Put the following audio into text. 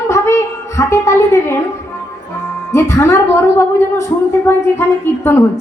ভাবে হাতে তালি দেবেন যে থানার বড়বাবু যেন শুনতে পায় যে এখানে কীর্তন হচ্ছে।